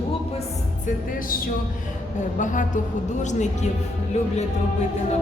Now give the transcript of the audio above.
Живопис – це те, що багато художників люблять робити на